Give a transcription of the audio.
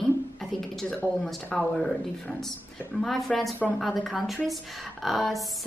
I think it is almost hour difference. My friends from other countries.